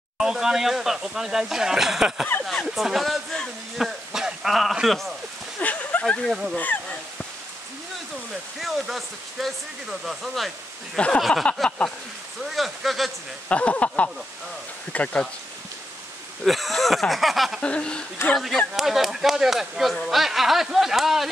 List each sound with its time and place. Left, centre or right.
0.2 s speech: centre
5.6 s a sound: centre
6.0 s speech: centre
6.5 s speech: centre
8.5 s speech: centre
13.5 s speech: centre
16.4 s speech: centre
17.6 s speech: centre
18.3 s speech: centre